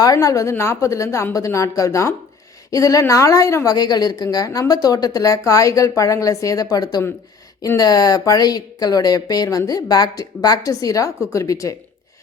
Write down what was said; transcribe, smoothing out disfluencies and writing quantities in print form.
வாழ்நாள் வந்து 40லேருந்து 50 நாட்கள் தான். இதில் 4000 வகைகள் இருக்குங்க. நம்ம தோட்டத்தில் காய்கள் பழங்களை சேதப்படுத்தும் இந்த பழைகளுடைய பேர் வந்து பாக்டசீரா குக்குர்பிட்டே.